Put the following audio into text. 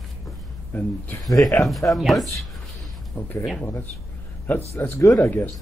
And do they have that much? Okay, Yeah. Well, that's good, I guess.